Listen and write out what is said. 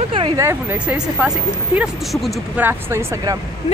Με κοροϊδεύουνε, ξέρεις, σε φάση, τι είναι αυτό το σουκουτζού που γράφεις στο Instagram;